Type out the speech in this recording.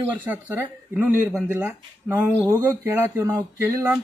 ವರ್ಷ ಆತು ಸರ, ಇನ್ನೂ ನೀರು ಬಂದಿಲ್ಲ. ನಾವು ಹೋಗೋ ಕೇಳತ್ತೀವಿ, ನಾವು ಕೇಳಿಲ್ಲ ಅಂತ.